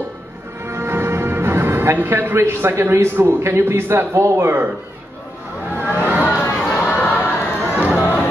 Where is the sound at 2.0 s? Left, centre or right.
Right.